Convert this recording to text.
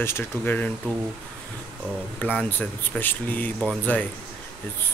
Interested to get into plants and especially bonsai. It's